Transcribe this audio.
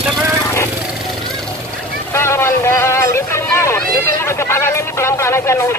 Komandan, ditunggu, ditunggu kecepatannya ini pelan-pelan aja nunggu.